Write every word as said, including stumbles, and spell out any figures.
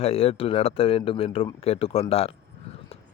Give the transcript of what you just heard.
ஏற்று நடத்த வேண்டும் என்றும் கேட்டுக் கொண்டார்.